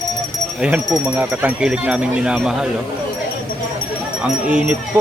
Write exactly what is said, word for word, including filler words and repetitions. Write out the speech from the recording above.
Ayan po mga katangkilik naming minamahal. Oh. Ang init po.